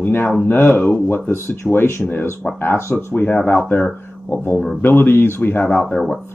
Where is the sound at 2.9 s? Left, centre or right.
Left.